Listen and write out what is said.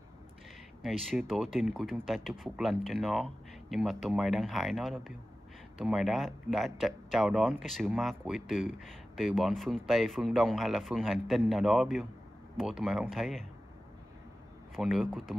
Ngày xưa tổ tiên của chúng ta chúc phúc lành cho nó, nhưng mà tụi mày đang hại nó đó biết. Tụi mày đã chào đón cái sự ma quỷ từ bọn phương Tây, phương Đông hay là phương hành tinh nào đó biết. Bộ tụi mày không thấy à? Phụ nữ của tụi.